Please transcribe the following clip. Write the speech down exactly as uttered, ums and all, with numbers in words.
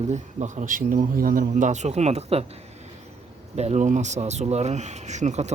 Bakalım şimdi bunu huylandırmam. Daha sokulmadık da belli olmaz sağa solların. Şunu katalım.